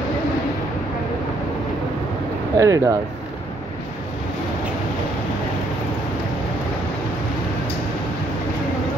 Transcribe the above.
Adidas.